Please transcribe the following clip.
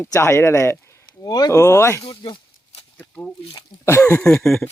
ใจนั่นแหละ โอ้ย โอ้ย หยุดอยู่ ตะปูอีก